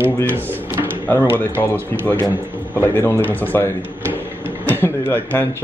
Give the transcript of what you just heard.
Movies, I don't remember what they call those people again, but like they don't live in society. They like hand.